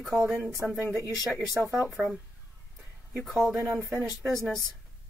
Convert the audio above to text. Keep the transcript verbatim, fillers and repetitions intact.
Called in something that you shut yourself out from. You called in unfinished business.